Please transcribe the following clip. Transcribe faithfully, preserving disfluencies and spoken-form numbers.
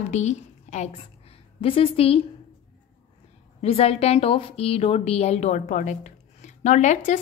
D X. This is the resultant of E dot D L dot product. Now let's just